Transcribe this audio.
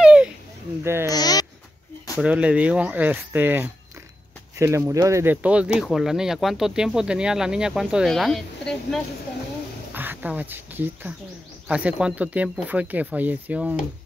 Por eso le digo, se le murió de tos, dijo la niña. ¿Cuánto tiempo tenía la niña? ¿Cuánto de edad? 3 meses tenía. Ah, estaba chiquita. Sí. ¿Hace cuánto tiempo fue que falleció?